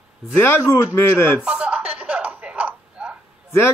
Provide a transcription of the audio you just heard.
Sehr gut, Mädels. Sehr